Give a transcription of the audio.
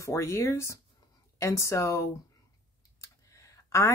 4 years. And so I